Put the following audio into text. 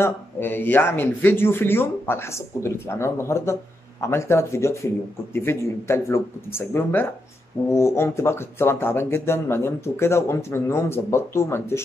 يعمل فيديو في اليوم على حسب قدرتي. يعني أنا النهارده عملت 3 فيديوهات في اليوم، كنت فيديو بتاع ال vlog كنت مسجله امبارح، وقمت بقى كنت طبعا تعبان جدا ما نمت وكده، وقمت من النوم ظبطته منتجته.